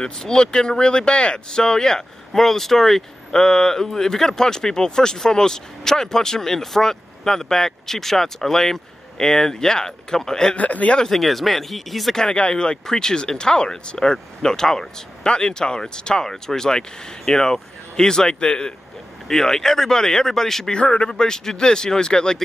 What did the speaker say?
It's looking really bad. So yeah, moral of the story, if you're gonna punch people, first and foremost, try and punch them in the front, not in the back. Cheap shots are lame. And yeah, and the other thing is, man, he's the kind of guy who like preaches intolerance, or no, tolerance, not intolerance, tolerance, where he's like, you know, he's like the, you know, like everybody should be heard, everybody should do this. You know, he's got like the